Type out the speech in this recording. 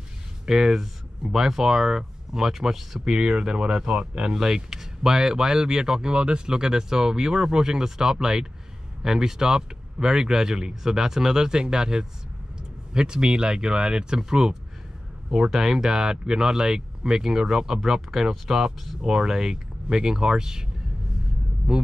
Is by far much, much superior than what I thought. And like while we are talking about this, look at this. So we were approaching the stoplight and we stopped very gradually. So that's another thing that hits me, like, you know, and it's improved over time, that we're not like making abrupt kind of stops or like making harsh movements.